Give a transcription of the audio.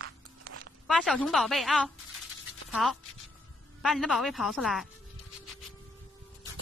挖小熊宝贝啊！好，把你的宝贝刨出来。